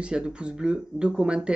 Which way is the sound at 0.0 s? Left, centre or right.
Centre.